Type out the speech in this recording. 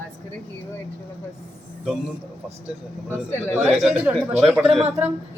Bhaskar hero ആയിട്ടുള്ള first ഇതൊന്നും first അല്ല. First അല്ല. കുറെ ചെയ്തിട്ടുണ്ട്, പക്ഷെ കുറേ പടം ഇത്രമാത്രം.